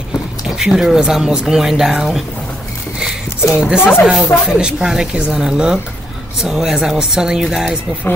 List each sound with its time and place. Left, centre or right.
0.4 s speech: centre
3.5 s speech: centre